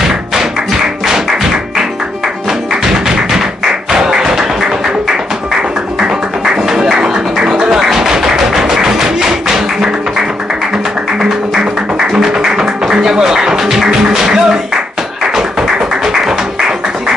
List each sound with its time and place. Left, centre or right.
0.1 s music: centre
3.1 s music: centre
6.0 s music: centre
11.1 s music: centre